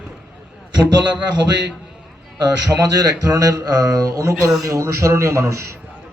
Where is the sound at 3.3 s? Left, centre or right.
Right.